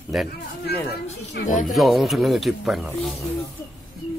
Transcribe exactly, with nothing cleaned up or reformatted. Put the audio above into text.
Den. Oh iya, wong jenenge dipen.